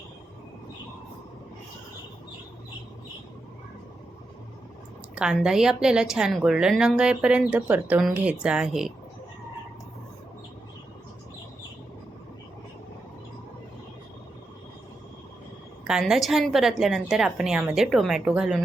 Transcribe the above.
कांदाही आपल्याला छान गोल्डन रंग येईपर्यंत परतवून घ्यायचा आहे. कांदा छान परतल्यानंतर आपण यामध्ये टोमॅटो घालून.